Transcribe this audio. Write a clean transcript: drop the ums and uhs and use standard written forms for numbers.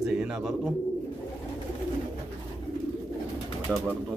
زي هنا برضو، وده برضو.